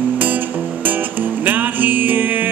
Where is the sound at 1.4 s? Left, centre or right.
Right.